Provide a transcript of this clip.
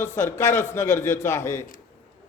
सरकार असणं गरजेचं आहे.